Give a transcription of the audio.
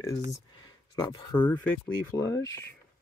It's not perfectly flush.